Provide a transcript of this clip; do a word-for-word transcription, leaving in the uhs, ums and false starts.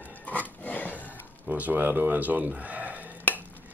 Og så er da en sånn.